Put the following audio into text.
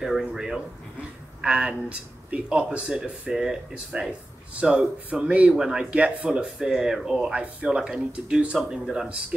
Appearing real. And the opposite of fear is faith. So for me, when I get full of fear or I feel like I need to do something that I'm scared